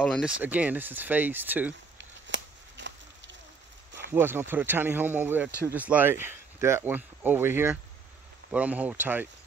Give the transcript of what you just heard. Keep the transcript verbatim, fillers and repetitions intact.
And this, again, this is phase two. Was gonna put a tiny home over there too, just like that one over here. But I'm gonna hold tight.